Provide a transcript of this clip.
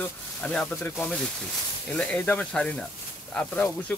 আমি আপনাদের কমে দিচ্ছি, এগুলো এই দামে শাড়ি না, আপনারা অবশ্যই।